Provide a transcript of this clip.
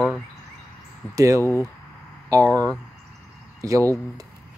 Dill, R, Yield.